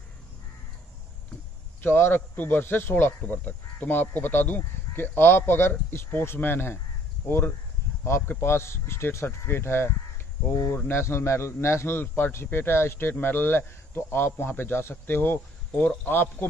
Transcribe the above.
4 अक्टूबर से 16 अक्टूबर तक। तो मैं आपको बता दूं कि आप अगर स्पोर्ट्समैन हैं और आपके पास स्टेट सर्टिफिकेट है और national medal, national participate है, स्टेट मेडल है, तो आप वहां पे जा सकते हो। और आपको।